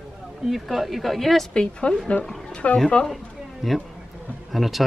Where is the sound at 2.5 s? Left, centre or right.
Left.